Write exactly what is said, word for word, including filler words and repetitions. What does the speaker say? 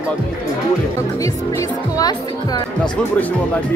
Магнитной бури. Квиз плиз классика. Нас выбросило на